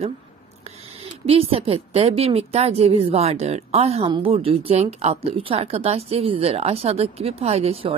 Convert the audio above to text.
Bir sepette bir miktar ceviz vardır. Ayhan, Burcu, Cenk adlı 3 arkadaş cevizleri aşağıdaki gibi paylaşıyor.